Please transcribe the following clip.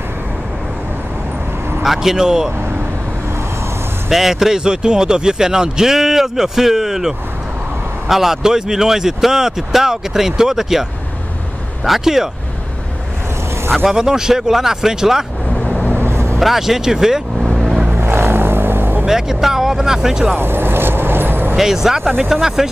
Aqui no BR-381, rodovia Fernão Dias, meu filho. Olha lá, 2 milhões e tanto e tal, que trem todo aqui, ó. Tá aqui, ó. Agora vou dar um chego lá na frente lá, pra gente ver como é que tá a obra na frente lá, ó. Que é exatamente tá na frente.